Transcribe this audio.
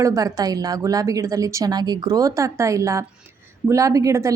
ಬರ್ತಾ ಇಲ್ಲ, ಗುಲಾಬಿ ಗಿಡದಲ್ಲಿ ಚೆನ್ನಾಗಿ ಗ್ರೋತ್ ಆಗ್ತಾ ಇಲ್ಲ, ಗುಲಾಬಿ ಗಿಡದಲ್ಲಿ.